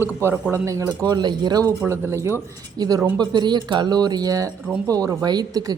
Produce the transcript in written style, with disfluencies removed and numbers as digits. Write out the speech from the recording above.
ஸ்கூலுக்கு போகிற குழந்தைங்களுக்கோ இல்லை இரவு பொழுதுலையோ இது ரொம்ப பெரிய கலோரியை, ரொம்ப ஒரு வயிற்றுக்கு.